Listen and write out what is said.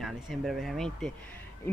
Sembra veramente.